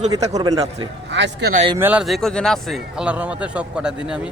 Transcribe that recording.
সহযোগিতা করবেন রাত্রে? আজকে না, এই মেলার যে কদিন আছে আল্লাহর রহমতে সব কটা দিনে আমি।